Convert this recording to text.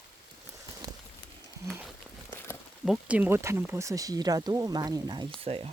먹지 못하는 버섯이라도 많이 나 있어요.